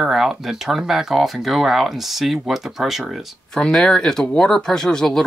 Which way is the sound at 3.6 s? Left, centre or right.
Centre.